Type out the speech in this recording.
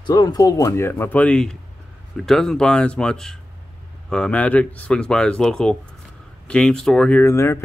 Still haven't pulled one yet. My buddy, who doesn't buy as much Magic, swings by his local game store here and there.